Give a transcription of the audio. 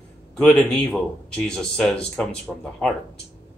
Good and evil, Jesus says, comes from the heart.